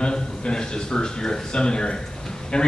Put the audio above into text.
Who finished his first year at the seminary. Henry